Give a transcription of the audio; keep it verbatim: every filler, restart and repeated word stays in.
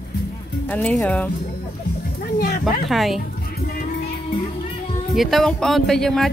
អានេះរបស់ថៃនិយាយទៅបងប្អូនពេលយើងមក។